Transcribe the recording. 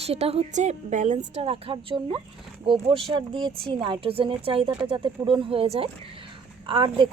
সেটা হচ্ছে ব্যালেন্সটা রাখার জন্য গোবর সার দিয়েছি, নাইট্রোজেনের চাহিদাটা যাতে পূরণ হয়ে যায়। আর দেখুন।